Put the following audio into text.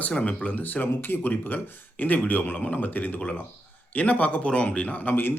அரசியலமைப்புலேருந்து சில முக்கிய குறிப்புகள் இந்த வீடியோ மூலமாக நம்ம தெரிந்து கொள்ளலாம். என்ன பார்க்க போகிறோம் அப்படின்னா, நம்ம இந்திய